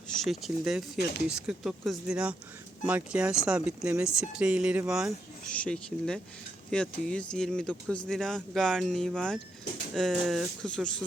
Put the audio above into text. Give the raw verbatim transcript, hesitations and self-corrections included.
Şu şekilde fiyatı yüz kırk dokuz lira. Makyaj sabitleme spreyleri var. Şu şekilde fiyatı yüz yirmi dokuz lira. Garnier var. Ee, kusursuz.